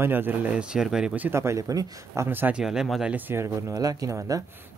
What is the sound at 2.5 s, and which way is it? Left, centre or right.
Speech, centre.